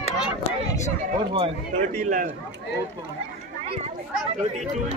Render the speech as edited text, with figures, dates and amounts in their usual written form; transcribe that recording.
4 point. 30-11. 4 point. 32.